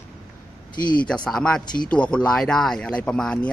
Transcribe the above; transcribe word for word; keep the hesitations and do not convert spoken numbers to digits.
ที่จะสามารถชี้ตัวคนร้ายได้อะไรประมาณนี้